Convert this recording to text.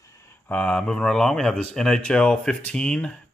Moving right along, we have this NHL 15.